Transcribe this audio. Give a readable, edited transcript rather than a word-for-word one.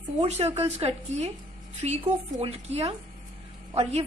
4 circles cut किए, 3 को fold किया और ये।